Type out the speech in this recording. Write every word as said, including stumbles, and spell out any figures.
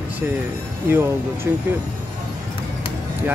şey iyi oldu. Çünkü.